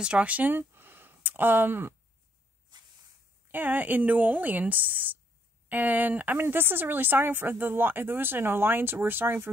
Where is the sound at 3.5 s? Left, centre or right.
Right.